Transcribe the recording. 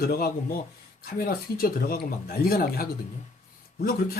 들어가고 뭐 카메라 스위처 들어가고 막 난리가 나게 하거든요. 물론 그렇게.